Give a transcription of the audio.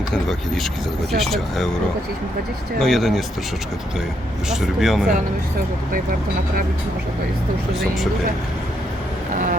Piękne dwa kieliszki za 20 euro. Zapłaciliśmy 20 No jeden jest troszeczkę tutaj wyszczerbiony. Ale myślę, że tutaj warto naprawić, może to jest to Są przepiękne.